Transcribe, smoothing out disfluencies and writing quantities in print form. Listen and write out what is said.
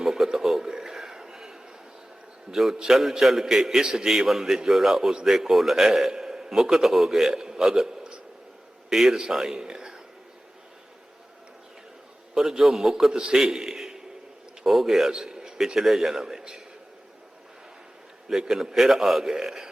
मुक्त हो गए। जो चल चल के इस जीवन ਦੇ ਜਿਹੜਾ ਉਸਦੇ ਕੋਲ ਹੈ, ਮੁਕਤ ਹੋ ਗਿਆ, ਭਗਤ ਪੀਰ ਸਾਈਂ ਹੈ। ਪਰ ਜੋ ਮੁਕਤ ਸੀ, ਹੋ ਗਿਆ ਸੀ ਪਿਛਲੇ ਜਨਮ ਵਿੱਚ, ਲੇਕਿਨ ਫਿਰ ਆ ਗਿਆ।